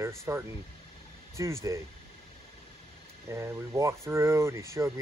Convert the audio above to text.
They're starting Tuesday. And we walked through and he showed me.